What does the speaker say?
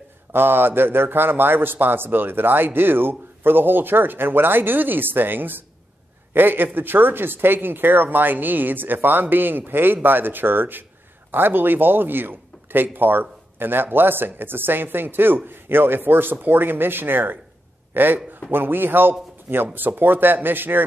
They're kind of my responsibility that I do for the whole church. And when I do these things, okay, if the church is taking care of my needs, if I'm being paid by the church, I believe all of you take part in that blessing. It's the same thing too. If we're supporting a missionary, okay, when we help, support that missionary.